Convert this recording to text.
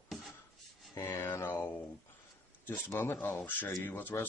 And just a moment, I'll show you what the